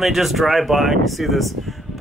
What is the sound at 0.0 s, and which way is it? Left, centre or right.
Speech, centre.